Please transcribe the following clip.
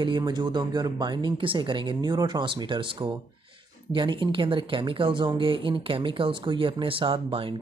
लिए मौजूद होंगे और बाइंडिंग किसे करेंगे? न्यूरोट्रांसमीटर्स को, यानी इनके अंदर केमिकल्स होंगे, इन केमिकल्स को ये अपने साथ बाइंड।